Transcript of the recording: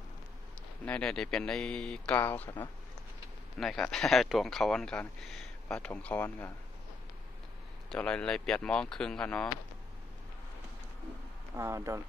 ၼႆႉတႄႉ တေပဵၼ်ၼႂ်းၵၢဝ်းၶႃႈၼေႃႈ။ ၼႆႉၶႃႈ ထူင်ၶဝ်ႈဢၼ်ၶႃႈ ပႃးထူင်ၶဝ်ႈဢၼ်ၶႃႈ။ ၸဝ်ႈလႆႈ 8 မူင်းၶိုင်ႈၶႃႈၼေႃႈ။